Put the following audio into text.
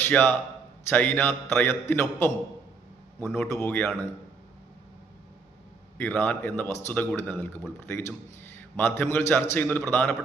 Russia, China ത്രയത്തിനൊപ്പം മുന്നോട്ട് പോവുകയാണ് Iran എന്ന വസ്തുത കൂടി നിലനിൽക്കുമ്പോൾ, പ്രത്യേകിച്ചും മാധ്യമങ്ങൾ ചർച്ച ചെയ്യുന്ന ഒരു പ്രധാനപ്പെട്ട